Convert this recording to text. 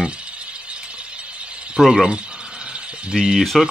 program, the